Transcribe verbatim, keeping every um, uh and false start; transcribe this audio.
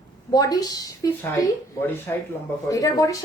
Body fifty. ষাট, body ষাট, লম্বা। এটার বডি।